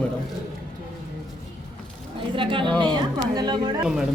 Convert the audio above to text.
Madam. 5 రకాలు ఉన్నాయా వంగలో కూడా? మేడం.